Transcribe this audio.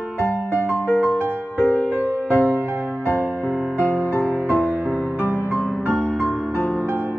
(no speech)